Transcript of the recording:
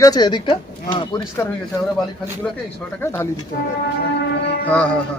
ঠিক আছে, এদিকটা হ্যাঁ পরিষ্কার হয়ে গেছে। আমরা বালি ফালিগুলোকে এই 6 টাকা ঢালি দিতে হবে। হ্যাঁ হ্যাঁ হ্যাঁ।